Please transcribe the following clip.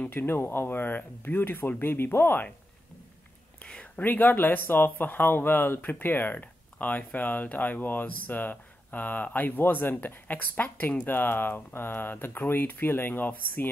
To know our beautiful baby boy. Regardless of how well prepared I felt I was, I wasn't expecting the great feeling of seeing.